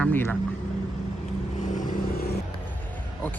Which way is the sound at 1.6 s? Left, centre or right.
Left.